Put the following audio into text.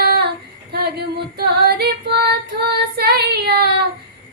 থাকমু তোর পথ চাইয়া।